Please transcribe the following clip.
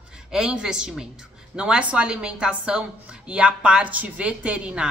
É investimento. Não é só alimentação e a parte veterinária.